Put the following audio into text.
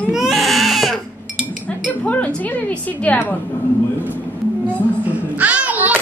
त्यो फोहोर हुन्छ कि बेबी, सिद्धियो अब।